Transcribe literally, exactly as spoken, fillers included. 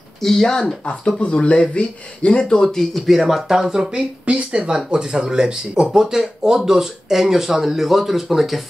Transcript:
Ή αν αυτό που δουλεύει είναι το ότι οι πειραματάνθρωποι πίστευαν ότι θα δουλέψει. Οπότε όντως ένιωσαν λιγότερους πονοκεφάλους.